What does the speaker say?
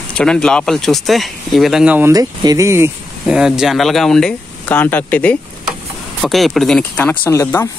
చూడండి, లోపల చూస్తే ఈ విధంగా ఉంది. ఇది జనరల్గా ఉండే కాంటాక్ట్ ఇది. ఓకే, ఇప్పుడు దీనికి కనెక్షన్లు ఇద్దాం.